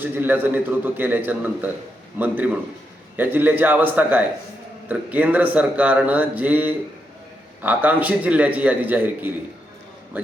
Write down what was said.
जिल्ह्याचं नेतृत्व केल्याच्या नंतर मंत्री म्हणून या जिल्ह्याची अवस्था काय, तर केंद्र सरकारनं जे आकांक्षित जिल्ह्याची यादी जाहीर केली.